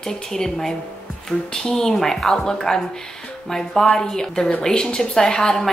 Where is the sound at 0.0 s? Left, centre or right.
Centre.